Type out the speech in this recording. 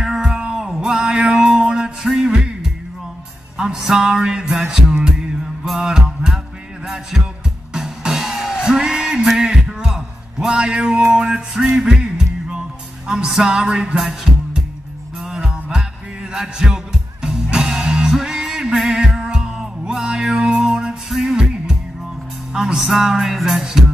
Wrong? Why you wanna treat me wrong? I'm sorry that you're leaving, but I'm happy that you're treat me wrong. Why you wanna treat me wrong? I'm sorry that you're leaving, but I'm happy that you're treat me wrong. Why you wanna treat me wrong? I'm sorry that you're